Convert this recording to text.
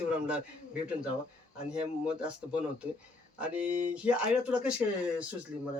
शिवरामला भेटून जावं आणि हे मत असं बनवतोय. आणि ही आयडिया तुला कशी काय सुचली मला?